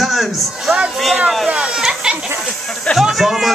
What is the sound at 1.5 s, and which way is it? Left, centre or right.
Speech, right.